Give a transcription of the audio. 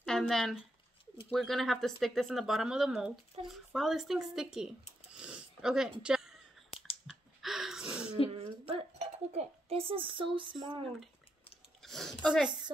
And then we're going to have to stick this in the bottom of the mold. Wow, this thing's sticky. Okay. But look at this is so small. Okay.